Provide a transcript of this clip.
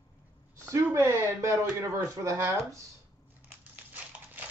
Subban Metal Universe for the Habs.